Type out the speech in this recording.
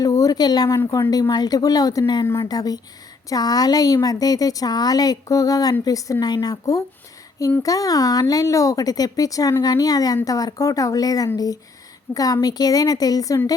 ఊరికి వెళ్ళామనుకోండి మల్టిపుల్ అవుతున్నాయి అన్నమాట అవి. చాలా ఈ మధ్య అయితే చాలా ఎక్కువగా కనిపిస్తున్నాయి నాకు. ఇంకా ఆన్లైన్లో ఒకటి తెప్పించాను కానీ అది అంత వర్కౌట్ అవ్వలేదండి. ఇంకా మీకు ఏదైనా తెలుసుంటే.